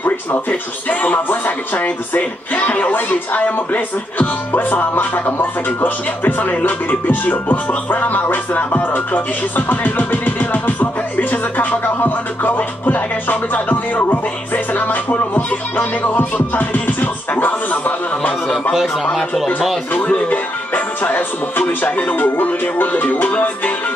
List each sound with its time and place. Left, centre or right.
0.5 s speech: left
19.9 s speech: left